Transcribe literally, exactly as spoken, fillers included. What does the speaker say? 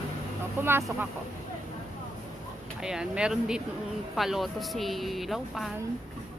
So, pumasok ako. Ayan, meron dito paloto si Laupan.